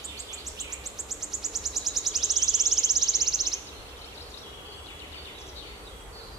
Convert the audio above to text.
(no speech)